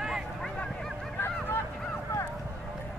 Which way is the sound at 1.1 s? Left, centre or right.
Left.